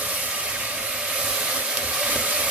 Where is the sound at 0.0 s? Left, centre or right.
Right.